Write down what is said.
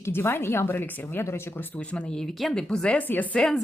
Divine і Amber Elixir. Я, до речі, користуюсь, у мене є і Weekend, і Possess, і Essence.